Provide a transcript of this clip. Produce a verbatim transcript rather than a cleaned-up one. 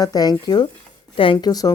Thank you, thank you so.